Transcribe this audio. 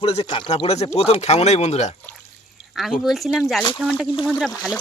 পড়েছে, কাঁকড়া পড়েছে, প্রথম খেমনেই বন্ধুরা। আমি বলছিলাম জালের কেমনটা কিন্তু বন্ধুরা ভালো।